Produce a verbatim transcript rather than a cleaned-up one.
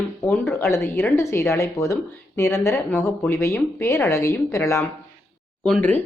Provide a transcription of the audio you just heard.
ஒன்று அல்லது இரண்டு செய்தாலே போதும், நிரந்தர முகப்பொலிவையும் பேரழகையும் பெறலாம். ஒன்று.